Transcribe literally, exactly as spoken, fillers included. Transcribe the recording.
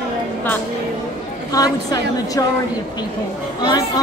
But I would say the majority of people, I'm,